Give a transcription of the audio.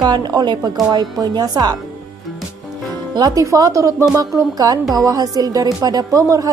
Oleh pegawai penyiasat. Latifah turut memaklumkan bahawa hasil daripada pemerhatian